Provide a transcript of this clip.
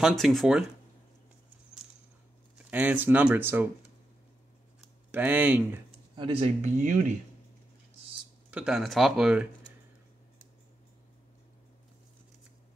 Hunting for. And it's numbered, so bang. That is a beauty. Let's put that in the top loader.